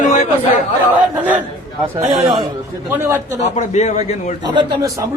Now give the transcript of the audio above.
કોની વાત કરો? આપણે 2 વાગ્યાનું. હવે તમે સાંભળો.